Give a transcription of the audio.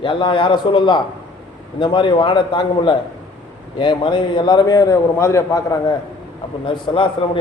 எல்லாம் யாரை சொல்லலாம், இந்த மாதிரி வாட தாங்க முடியல, என் மனைவி எல்லாருமே ஒரு மாதிரியாக பார்க்குறாங்க. அப்போ நபி ஸல்லல்லாஹு அலைஹி வஸல்லம்.